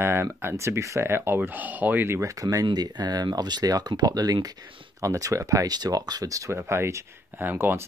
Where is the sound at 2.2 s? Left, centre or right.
Right.